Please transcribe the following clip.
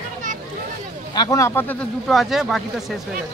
এখন আপাতত দুটো আছে, বাকিটা শেষ হয়ে গেছে।